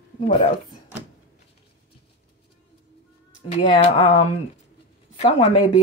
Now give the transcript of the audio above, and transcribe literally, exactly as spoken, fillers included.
What else? Yeah, um, someone may be